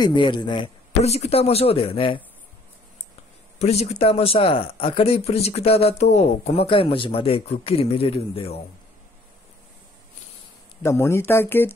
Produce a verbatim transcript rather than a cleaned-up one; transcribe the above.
見えるね。プロジェクターもそうだよね。プロジェクターもさ、明るいプロジェクターだと細かい文字までくっきり見れるんだよ。だ、モニター系。